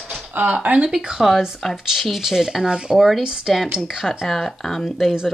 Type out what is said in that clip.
Only because I've cheated and I've already stamped and cut out these little